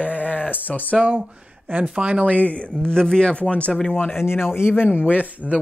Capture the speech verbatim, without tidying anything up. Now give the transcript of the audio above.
So-so. And finally, the V F one seventy-one. And you know, even with the